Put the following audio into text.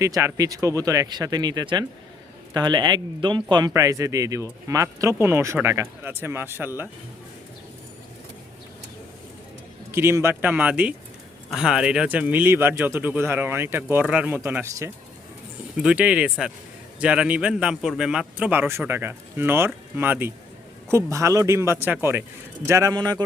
4 piece কবুতর একসাথে নিতে চান তাহলে একদম কম প্রাইসে দিয়ে দিব, মাত্র 1500 টাকা। আছে মাশাল্লাহ। ক্রিম বারটা মাদি, আর এটা হচ্ছে মিলিবার, যতটুকু ধারণা অনেকটা গররার মতন আসছে। দুইটাই রেসার, যারা নেবেন দাম পড়বে মাত্র 1200 টাকা। নর মাদি, খুব ভালো ডিম বাচ্চা করে। যারা মনে